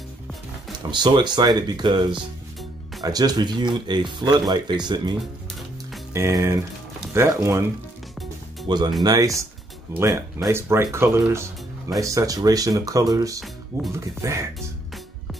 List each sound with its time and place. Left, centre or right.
0.8 s speech: centre
3.0 s speech: centre
6.1 s speech: centre
8.6 s speech: centre